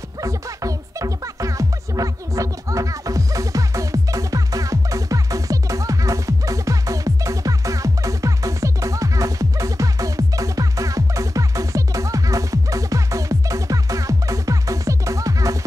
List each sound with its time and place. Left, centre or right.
0.2 s music: right